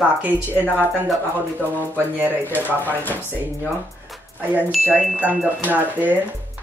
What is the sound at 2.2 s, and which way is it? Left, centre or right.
Speech, right.